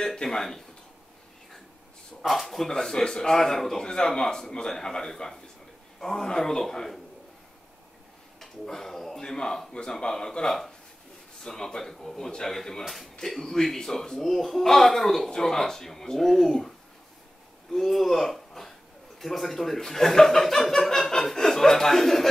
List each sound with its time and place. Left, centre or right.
0.0 s speech: centre
2.2 s speech: centre
2.7 s a man's voice: centre
8.4 s speech: centre
12.8 s speech: centre
17.7 s speech: centre